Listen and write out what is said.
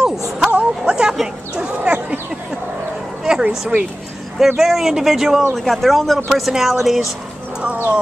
Oh, hello, what's happening? Just very, very sweet. They're very individual. They've got their own little personalities. Oh.